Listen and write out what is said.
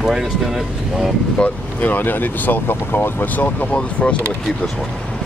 Greatest in it, but you know, I need to sell a couple cars. If I sell a couple others first, I'm going to keep this one.